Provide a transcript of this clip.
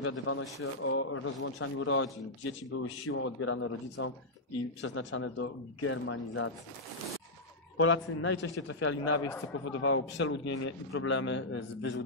Dowiadywano się o rozłączaniu rodzin. Dzieci były siłą odbierane rodzicom i przeznaczane do germanizacji. Polacy najczęściej trafiali na wieś, co powodowało przeludnienie i problemy z